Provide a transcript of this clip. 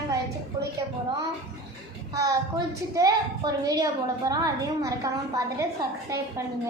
கழிச்சு குளிக்க போகிறோம். குளிச்சுட்டு ஒரு வீடியோ போட போகிறோம். அதையும் மறக்காமல் பார்த்துட்டு சப்ஸ்கிரைப் பண்ணுங்கள்.